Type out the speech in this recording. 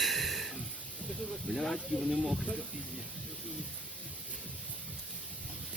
Блядь, вони мокрі.